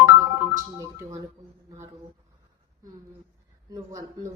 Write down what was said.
నీ గురించి నెగిటివ్ అనుకుంటున్నారు. నువ్వు.